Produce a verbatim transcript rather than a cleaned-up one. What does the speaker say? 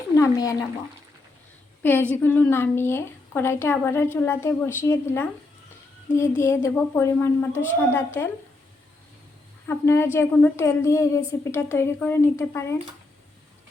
নামিয়ে নেব। পেঁয়াজগুলো নামিয়ে কড়াইটা আবারও চুলাতে বসিয়ে দিলাম। দিয়ে দিয়ে দেব পরিমাণ মতো সাদা তেল। আপনারা যে কোনো তেল দিয়ে এই রেসিপিটা তৈরি করে নিতে পারেন।